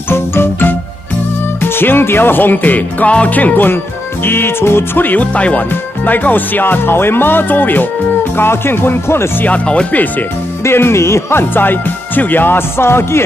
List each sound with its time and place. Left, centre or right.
0.1 s music: left
1.6 s speech: left
5.7 s speech: left
8.4 s speech: left
10.6 s speech: left
11.5 s speech: left